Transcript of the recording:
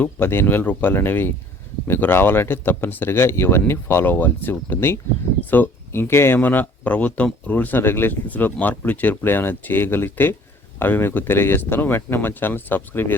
15,000 రూపాయలు అనేవి మీకు రావాలంటే తప్పనిసరిగా ఇవన్నీ ఫాలో అవ్వాల్సి ఉంటుంది. సో ఇంకా ఏమైనా ప్రభుత్వం రూల్స్ అండ్ రెగ్యులేషన్స్లో మార్పులు చేర్పులు ఏమైనా చేయగలిగితే అవి మీకు తెలియజేస్తాను. వెంటనే మన ఛానల్ సబ్స్క్రైబ్.